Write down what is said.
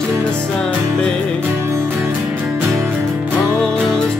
In the sun, babe. All those